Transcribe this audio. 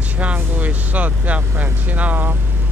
Canggu Resort, ya friends. You know.